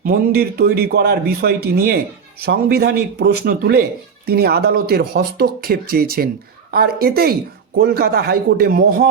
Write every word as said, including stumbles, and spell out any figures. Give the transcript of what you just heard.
মন্দির তৈরি করার বিষয়টি নিয়ে সাংবিধানিক প্রশ্ন তুলে তিনি আদালতের হস্তক্ষেপ চেয়েছেন। আর এতেই কলকাতা হাইকোর্টে মহা।